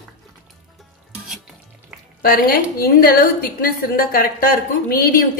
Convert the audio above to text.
பாருங்க, இந்த அளவு திக்னஸ் இருந்தா கரெக்டா இருக்கும். மீடியம்.